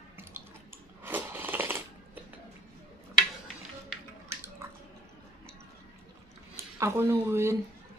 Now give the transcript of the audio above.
Aku nungguin.